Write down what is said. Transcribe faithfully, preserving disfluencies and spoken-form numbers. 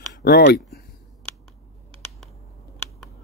Right.